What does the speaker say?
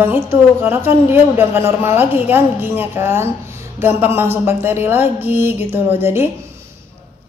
Itu karena kan dia udah nggak normal lagi kan giginya kan, gampang masuk bakteri lagi gitu loh. Jadi.